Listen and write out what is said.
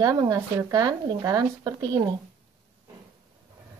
Menghasilkan lingkaran seperti ini.